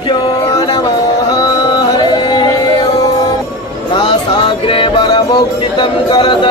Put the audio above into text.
नमः। हरे ओम। नासाग्रे वरमुक्तितं।